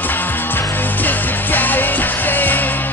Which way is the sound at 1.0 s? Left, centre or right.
Left.